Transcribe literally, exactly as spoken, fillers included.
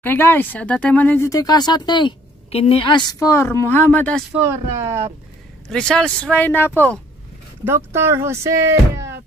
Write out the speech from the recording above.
Okay guys, adatay man dito kasat ni. Kini Asfor, Muhammad Asfor, uh, Rizal Shrine na po. Doctor Jose uh,